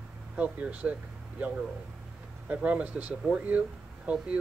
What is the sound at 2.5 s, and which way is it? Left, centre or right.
Speech, right.